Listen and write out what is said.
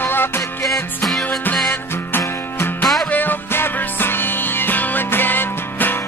Up against you, and then I will never see you again.